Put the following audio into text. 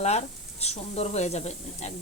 Colour সুন্দর হয়ে যাবে।